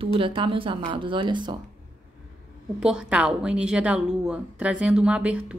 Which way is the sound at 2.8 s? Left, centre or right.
Centre.